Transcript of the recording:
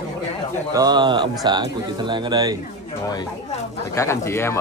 Có ông xã của chị Thanh Lan ở đây. Rồi các anh chị em.